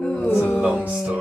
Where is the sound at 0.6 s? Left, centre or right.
Centre.